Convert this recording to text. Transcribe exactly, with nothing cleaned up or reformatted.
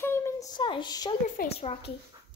Came inside. Show your face, Rocky.